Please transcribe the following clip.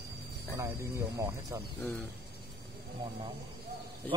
Con này đi nhiều mòn hết sần. Ừ. Mòn máu.